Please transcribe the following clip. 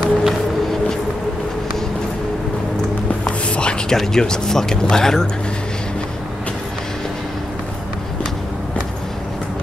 Fuck, you gotta use a fucking ladder.